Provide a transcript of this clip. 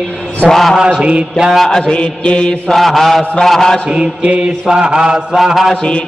स्वाहा शीत्या अशीत्यै स्वाहा स्वाहा शीत्यै स्वाहा स्वाहा।